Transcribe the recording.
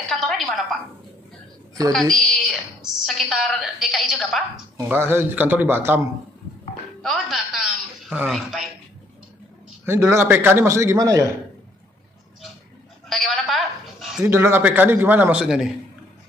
Kantornya di mana, Pak? Ya, Apakah di sekitar DKI juga, Pak? Enggak, saya kantor di Batam. Oh, Batam. Ah. Baik, baik. Ini download APK ini maksudnya gimana ya? Bagaimana, Pak? Ini download APK ini gimana maksudnya nih?